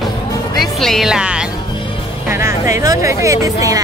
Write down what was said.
Disneyland。係啦，提都最中意 Disneyland。